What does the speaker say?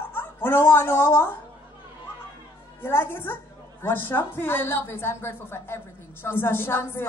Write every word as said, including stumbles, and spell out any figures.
You don't want no what? You like it? What champagne? I love it. I'm grateful for everything. Trust It's a me. champagne.